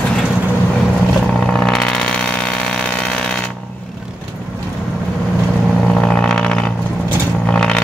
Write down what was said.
(no speech)